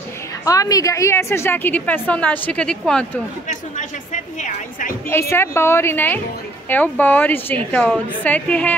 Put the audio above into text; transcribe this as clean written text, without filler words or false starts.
Ó, amiga, e essas daqui de personagem fica de quanto? De personagem é R$ 7. Aí tem... Esse é body, né? É o body, gente, ó, de R$ 7.